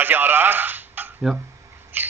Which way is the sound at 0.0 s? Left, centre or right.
Right.